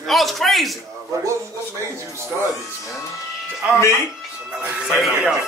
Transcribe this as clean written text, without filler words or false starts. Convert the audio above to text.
I was crazy. But what made you start this, man? Me? Yo.